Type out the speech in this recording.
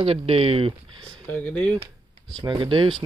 Snuggadoo. Snuggadoo.